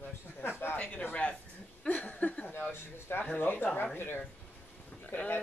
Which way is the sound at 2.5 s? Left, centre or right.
Left.